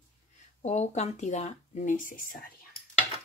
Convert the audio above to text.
O cantidad necesaria.